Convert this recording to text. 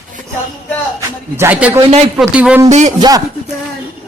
যাইতে কই নাই প্রতিবন্ধী, যা।